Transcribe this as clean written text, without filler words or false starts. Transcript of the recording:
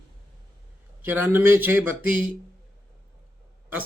94632۔